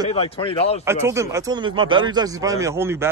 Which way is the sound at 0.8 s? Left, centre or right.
Centre.